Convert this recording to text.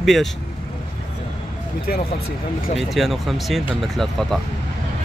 بيش؟ 250 هم ثلاث. 250 هم ثلاث قطع.